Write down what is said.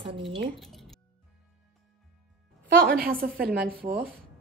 صينية، فوقن حصف الملفوف.